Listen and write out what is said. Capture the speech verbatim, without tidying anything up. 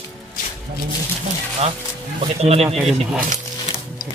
Ha? Bakit ang alam ni isip mo?